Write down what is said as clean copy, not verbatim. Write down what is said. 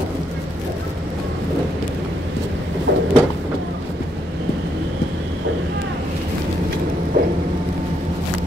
(no speech)